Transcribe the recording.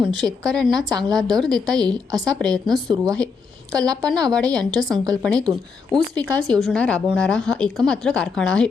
शेतकऱ्यांना चांगला दर देता येईल असा प्रयत्न सुरू आहे. कल्लाप्पाण्णा आवाडे यांच्या संकल्पनेतून ऊस विकास योजना राबवणारा हा एकमात्र कारखाना आहे.